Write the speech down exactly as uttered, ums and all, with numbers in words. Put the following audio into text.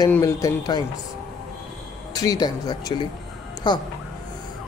Ten mil ten times. Three times actually. Huh.